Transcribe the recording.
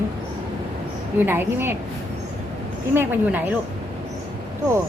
อยู่ไหนพี่เมฆ พี่เมฆมันอยู่ไหนลูก โธ่